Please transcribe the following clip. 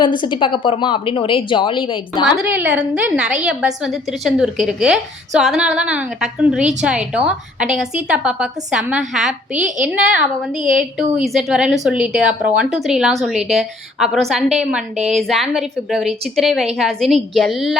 வந்து சுற்றி பார்க்க போகிறோமா அப்படின்னு ஒரே ஜாலி வைப்ஸ் தான். மதுரையிலேருந்து நிறைய பஸ் வந்து திருச்செந்தூருக்கு இருக்குது. ஸோ அதனால தான் நாங்கள் டக்குன்னு ரீச் ஆகிட்டோம். அண்ட் எங்கள் சீதா பாப்பாவுக்கு செம்ம ஹாப்பி. என்ன அவள் வந்து A to Z வரையிலும் சொல்லிட்டு, அப்புறம் 1 2 3லாம் சொல்லிட்டு, அப்புறம் Sunday Monday January பிப்ரவரி சித்திரை வைகாசின்னு எல்லா.